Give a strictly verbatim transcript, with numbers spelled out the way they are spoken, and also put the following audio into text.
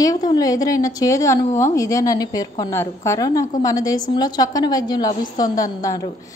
జీవితంలో ఎదురైన చేదు అనుభవం ఇదేనని పేర్కొన్నారు. కరోనాకు మన దేశంలో చక్కని వైద్యం లభిస్తోందన్నారు.